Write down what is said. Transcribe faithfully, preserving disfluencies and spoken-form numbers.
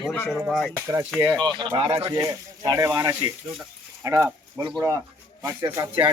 दोनशे रुपये, अकराशे, बाराशे, साडेबाराशे. अडा बोल पुढं. पाचशे, सातशे.